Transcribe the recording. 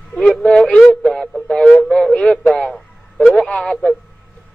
Iyo noociyada, bal daawo noociyada, bal waxaa hadda.